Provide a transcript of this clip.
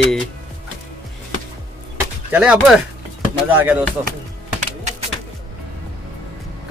चलें अब, मज़ा आ गया दोस्तों।